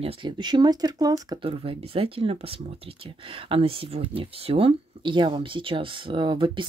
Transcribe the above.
Меня следующий мастер-класс, который вы обязательно посмотрите. А на сегодня все. Я вам сейчас в описании.